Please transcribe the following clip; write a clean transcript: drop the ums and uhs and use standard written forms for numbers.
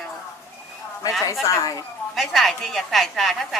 ไม่ใช้ทราย ไม่ใส่สิอย่าใส่ทรายถ้าใส่